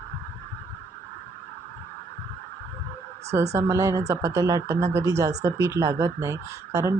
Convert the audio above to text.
सहसा मला आहे ना चपात्या लाटताना कधी जास्त पीठ लागत नाही, कारण.